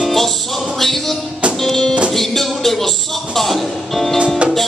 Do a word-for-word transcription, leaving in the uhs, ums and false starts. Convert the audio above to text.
For some reason, he knew there was somebody that